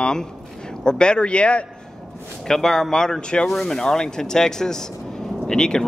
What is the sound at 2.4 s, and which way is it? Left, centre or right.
Speech, centre.